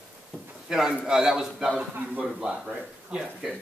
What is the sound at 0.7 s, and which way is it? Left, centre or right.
A man's voice, centre.